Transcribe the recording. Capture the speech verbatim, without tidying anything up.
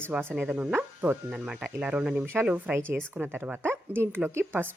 వాసన ఏదైనా ఉన్నా పోతుందన్నమాట. ఇలా రెండు నిమిషాలు ఫ్రై చేసుకున్న తర్వాత దీంట్లోకి పసుపు.